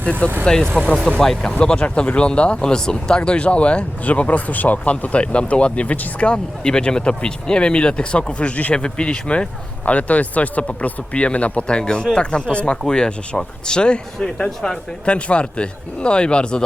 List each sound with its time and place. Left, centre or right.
0.0 s speech: left